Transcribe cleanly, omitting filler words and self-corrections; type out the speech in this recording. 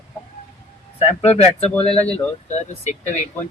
Sample फ्लॅटचं बोलायला गेलो तर सेक्टर 39.